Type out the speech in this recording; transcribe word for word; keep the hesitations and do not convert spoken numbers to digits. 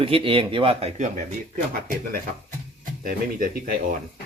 คือคิดเองที่ว่าใส่เครื่องแบบนี้เครื่องผัดเผ็ดนั่นแหละครับ แต่ไม่มีแต่พริกไทยอ่อน